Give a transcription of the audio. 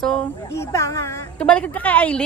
So, Di ba nga? Tumalikod ka kay Eileen.